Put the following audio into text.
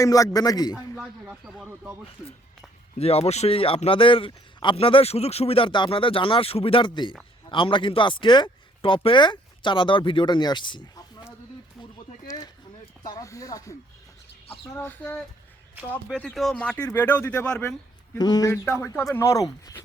Time লাগবে নাকি? Time লাগবে গাছটা বড় হতে অবশ্যই। জি অবশ্যই, আপনাদের আপনাদের সুযোগ সুবিধার্থে, আপনাদের জানার সুবিধার্থে আমরা কিন্তু আজকে টপে চারা দেওয়ার ভিডিওটা নিয়ে আসছি। আপনারা যদি পূর্ব থেকে মানে চারা দিয়ে রাখেন, আপনারা হচ্ছে টব ব্যতীত মাটির বেডেও দিতে পারবেন, কিন্তু বেডটা হইতে হবে নরম।